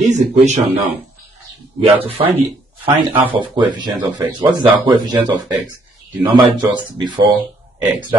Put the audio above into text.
This equation now, we are to find half of coefficient of x. What is our coefficient of x? The number just before x.